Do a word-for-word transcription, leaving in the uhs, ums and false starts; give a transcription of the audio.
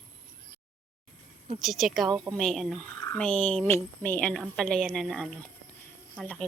Nagche-check ako kung may ano, may, may, may ano, ampalaya na na ano, malaki.